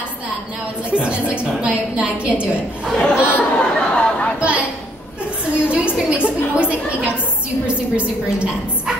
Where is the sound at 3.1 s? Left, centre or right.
Left.